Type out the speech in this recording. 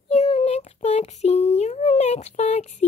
You're next, Foxy. You're next, Foxy.